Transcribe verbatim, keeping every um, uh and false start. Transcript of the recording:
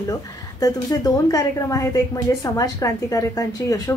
तर तुमचे दोन कार्यक्रम आहेत, एक म्हणजे समाज क्रांतिकारकांची यशो.